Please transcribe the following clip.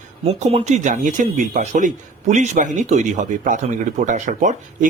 মুখ্যমন্ত্রী জানিয়েছেন, বিল পাশ হলেই পুলিশ বাহিনী তৈরি হবে। প্রাথমিক রিপোর্ট আসার পর।